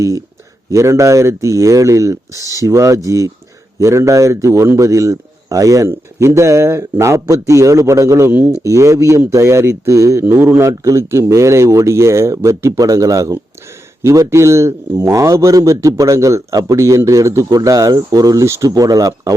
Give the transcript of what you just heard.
2007இல் Sivaji, 2009இல் iron. இந்த 47 படங்களும் AVM தயாரித்து 100 நாட்களுக்கு மேலே ஓடிய வெற்றி படங்களாகும். இவற்றில் மாபெரும் வெற்றி படங்கள் அப்படி என்று எடுத்துக்கொண்டால் ஒரு லிஸ்ட் போடலாம்.